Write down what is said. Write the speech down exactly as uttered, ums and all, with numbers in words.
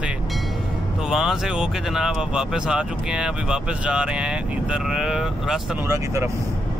थे, तो वहाँ से होके जनाब अब वापस आ चुके हैं। अभी वापस जा रहे हैं इधर रास तनूरा की तरफ।